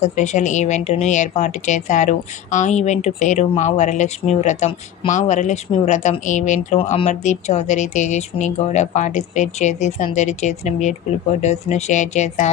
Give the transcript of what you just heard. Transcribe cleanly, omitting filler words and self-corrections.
Special ఈవెంట్ను ఏర్పాటు చేశారు. ఆ ఈవెంట్ పేరు మా వరలక్ష్మి వ్రతం. మా వరలక్ష్మి వ్రతం ఈవెంట్లో అమర్దీప్ చౌదరి, తేజస్విని గౌడ పార్టిసిపేట్ చేసి సందడి చేసిన బ్యూటిఫుల్ ఫొటోస్ను షేర్ చేశారు.